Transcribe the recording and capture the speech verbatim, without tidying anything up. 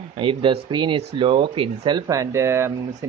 If the screen is locked itself and um,